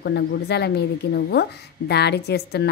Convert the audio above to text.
గుడిసెల మీదకి నువ్వు దాడి చేస్తున్నావు.